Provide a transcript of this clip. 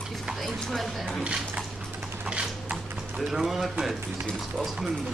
Իսկ ինչու են տենում։ Դե ժամանակն է այդպիսին, սպասում են։